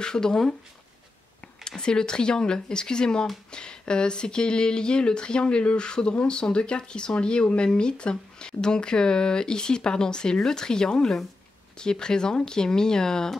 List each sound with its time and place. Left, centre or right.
0.0 s speech: centre
1.8 s speech: centre